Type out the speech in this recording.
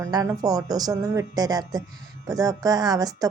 അതുകൊണ്ടാണ് ഫോട്ടോസൊന്നും വിട്ടുതരാത്തത്. അപ്പോൾ ഇതൊക്കെ അവസ്ഥ.